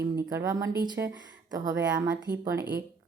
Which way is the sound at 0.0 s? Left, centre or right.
Centre.